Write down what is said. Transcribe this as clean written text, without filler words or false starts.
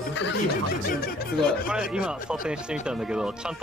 すごい。これ今装填してみたんだけど、ちゃんと。